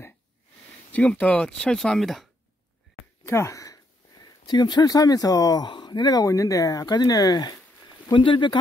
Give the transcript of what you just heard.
지금부터 철수합니다. 자, 지금 철수하면서 내려가고 있는데 아까 전에 본절벽.